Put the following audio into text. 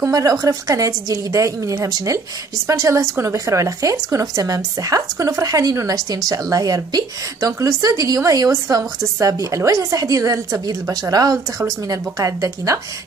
مرة أخرى في القناة ديالي دائما الهام شانيل. J'espère ان شاء الله تكونوا بخير وعلى خير، تكونوا في تمام الصحة، تكونوا فرحانين وناشطين ان شاء الله يا ربي. Donc الوصفة ديال اليوم هي وصفه مختصة بالوجه، تحديدا لتبييض البشرة والتخلص من البقع الداكنة.